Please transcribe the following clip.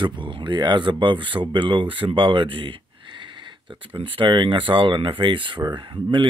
The as above, so below symbology that's been staring us all in the face for millions.